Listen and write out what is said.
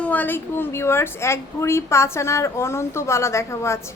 আলাইকুম ভিউয়ার্স, 1 ভরি 5 আনার অনন্ত বালা দেখাবো আজকে।